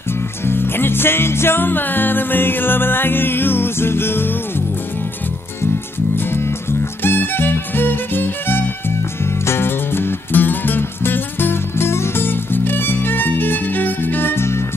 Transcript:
Can you change your mind and make it love me like you used to do?